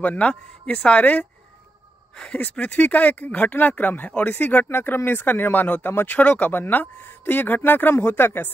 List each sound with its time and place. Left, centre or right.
0.0 s speech: left
4.6 s speech: left